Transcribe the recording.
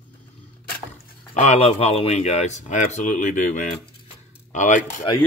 I love Halloween, guys. I absolutely do, man. I